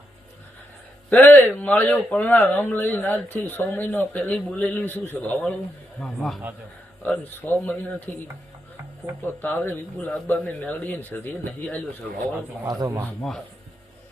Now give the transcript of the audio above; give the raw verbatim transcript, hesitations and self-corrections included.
તે માળિયો પળના રામ લઈને આજથી સો મહિના પહેલી બોલેલી શું છે ભાવાળું? અને સો મહિનાથી ખોટો તાવે વિપુલ આબા મેં મેલડી સધી નહીં આલ્યો છે ભાવાળું.